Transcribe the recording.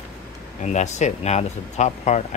And that's it. Now this is the top part.